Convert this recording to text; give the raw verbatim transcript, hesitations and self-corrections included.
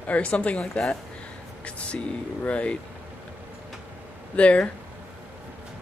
Or something like that. You can see right there.